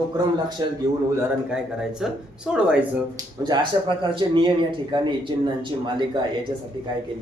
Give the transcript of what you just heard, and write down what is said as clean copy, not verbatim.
क्रम लक्षात घेऊन उदाहरण काय करायचं? सोडवायचं. म्हणजे अशा प्रकारचे नियम या ठिकाणी चिन्हांची मालिका याच्यासाठी काय केले.